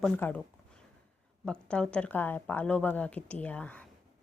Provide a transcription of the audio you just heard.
पण काढूक. बघताव तर काय, पालो बघा किती या.